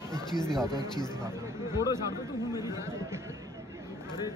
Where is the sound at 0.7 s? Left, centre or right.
Centre.